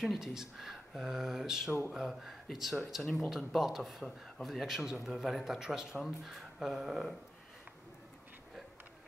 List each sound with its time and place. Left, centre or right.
0.0 s speech: centre